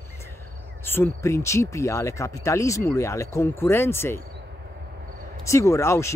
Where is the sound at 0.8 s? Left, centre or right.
Centre.